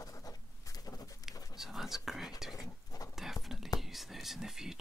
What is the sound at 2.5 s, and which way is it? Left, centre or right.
Livestock, left.